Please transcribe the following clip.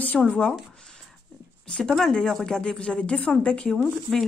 Si on le voit, c'est pas mal d'ailleurs, regardez, vous avez défendre bec et ongle, mais